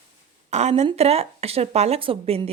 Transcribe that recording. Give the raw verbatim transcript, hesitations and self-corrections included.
ಆ ನಂತರ ಅಷ್ಟರಲ್ಲಿ ಪಾಲಕ್ ಸೊಪ್ಪು ಬೆಂದಿ.